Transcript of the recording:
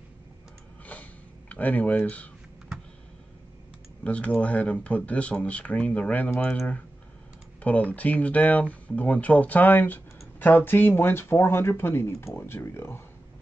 Anyways, let's go ahead and put this on the screen, the randomizer. Put all the teams down. Going 12 times. Top team wins 400 Panini points. Here we go.